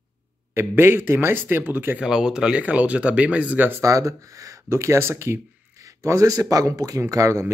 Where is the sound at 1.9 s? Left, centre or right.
Centre.